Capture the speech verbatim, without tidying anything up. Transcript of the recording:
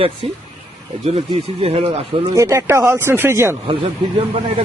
রাখছি, এর জন্য দিয়েছি যে হলো আসলে এটা একটা হলস্টেন ফ্রিজিয়ান। হলস্টেন ফ্রিজিয়ান মানে এটা।